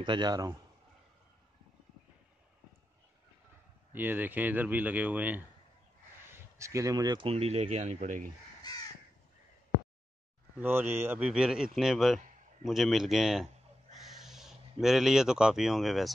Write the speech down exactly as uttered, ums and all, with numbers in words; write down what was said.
जा रहा हूँ। ये देखें इधर भी लगे हुए हैं। इसके लिए मुझे कुंडी लेके आनी पड़ेगी। लो जी, अभी फिर इतने मुझे मिल गए हैं, मेरे लिए तो काफ़ी होंगे वैसे।